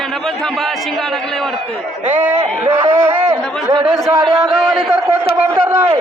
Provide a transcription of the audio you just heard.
पण थांबा, शिंगा अडकलंय वाटतं. लेडीज गाडी अंगावर आली तर कोण जबाबदार नाही.